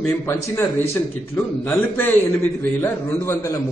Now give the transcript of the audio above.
మేము పంచిన రేషన్ కిట్లు 48,200.